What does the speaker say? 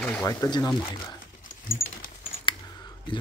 이거 와이 던지놨노 이거. 이제.